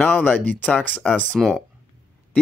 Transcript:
Now that the tasks are small.